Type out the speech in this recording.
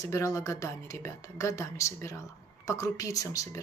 Собирала годами, ребята, годами собирала. По крупицам собирала.